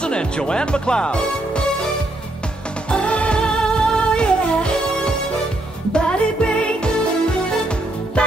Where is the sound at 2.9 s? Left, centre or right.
Left.